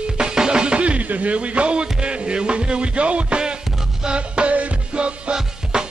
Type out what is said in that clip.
Yes, indeed. And here we go again. Here we go again. Come back, baby, come back.